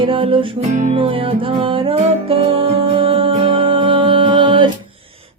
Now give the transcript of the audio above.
আলো শূন্য আধার আকাশ।